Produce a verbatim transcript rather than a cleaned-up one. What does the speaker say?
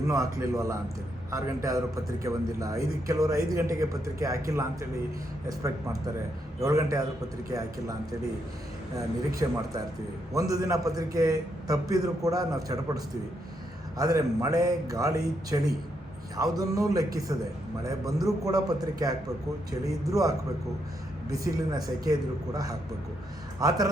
ಇನ್ನೂ ಹಾಕ್ಲಿಲ್ವಲ್ಲ ಅಂತೇಳಿ. ಆರು ಗಂಟೆ ಆದರೂ ಪತ್ರಿಕೆ ಬಂದಿಲ್ಲ. ಐದು ಕೆಲವರು ಐದು ಗಂಟೆಗೆ ಪತ್ರಿಕೆ ಹಾಕಿಲ್ಲ ಅಂತೇಳಿ ಎಕ್ಸ್ಪೆಕ್ಟ್ ಮಾಡ್ತಾರೆ. ಏಳು ಗಂಟೆ ಆದರೂ ಪತ್ರಿಕೆ ಹಾಕಿಲ್ಲ ಅಂತೇಳಿ ನಿರೀಕ್ಷೆ ಮಾಡ್ತಾ ಇರ್ತೀವಿ. ಒಂದು ದಿನ ಪತ್ರಿಕೆ ತಪ್ಪಿದರೂ ಕೂಡ ನಾವು ಚಡಪಡಿಸ್ತೀವಿ. ಆದರೆ ಮಳೆ, ಗಾಳಿ, ಚಳಿ ಯಾವುದನ್ನೂ ಲೆಕ್ಕಿಸದೆ ಮಳೆ ಬಂದರೂ ಕೂಡ ಪತ್ರಿಕೆ ಹಾಕಬೇಕು, ಚಳಿ ಇದ್ದರೂ ಹಾಕಬೇಕು, ಬಿಸಿಲಿನ ಸೆಕೆ ಇದ್ದರೂ ಕೂಡ ಹಾಕಬೇಕು. ಆ ಥರ.